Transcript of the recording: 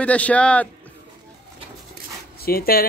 With a shot. Si Terence.